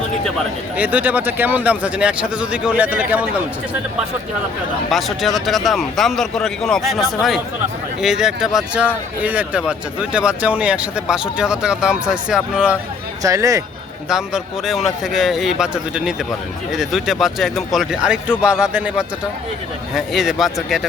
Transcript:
নিতে পারেন এটা। এই দুইটা বাচ্চা কেমন দাম চাচ্ছেন? একসাথে যদি কেউ নেয় তাহলে কেমন দাম চাচ্ছেন? তাহলে 62,000 টাকা দাম। 62,000 টাকা দাম। দাম দর করার কি কোনো অপশন আছে ভাই? অপশন আছে ভাই। এই যে একটা বাচ্চা, এই যে একটা বাচ্চা, দুইটা বাচ্চা উনি একসাথে 62,000 টাকা দাম চাইছে। আপনারা চাইলে দাম দর করে ওনার থেকে এই বাচ্চা দুইটা নিতে পারেন। এই যে দুইটা বাচ্চা একদম কোয়ালিটি। আরেকটু বাড়া দেন এই বাচ্চাটা। এই যে দেখেন। হ্যাঁ, এই যে বাচ্চার।